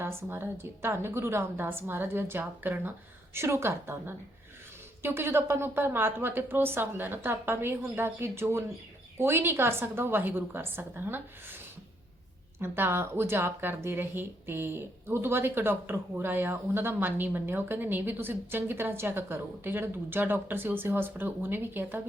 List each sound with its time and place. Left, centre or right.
0.0 s speech: right
3.3 s speech: right
12.5 s speech: right